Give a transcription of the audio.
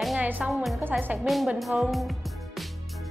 Ngày xong mình có thể sạc pin bình thường.